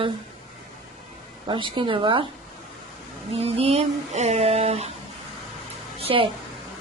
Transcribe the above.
Başka ne var? Bildiğim şey.